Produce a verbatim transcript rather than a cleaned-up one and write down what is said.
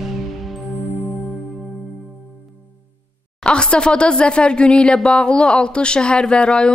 Ağstafada Zəfər günü ilə bağlı altı şəhər və rayon